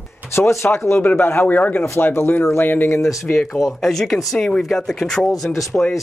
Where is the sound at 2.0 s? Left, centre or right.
Left.